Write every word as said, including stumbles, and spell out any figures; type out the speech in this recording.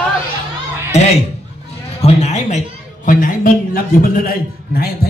Ê, hồi nãy mày, hồi nãy Minh, Lâm Diệu Minh lên đây, nãy em thấy.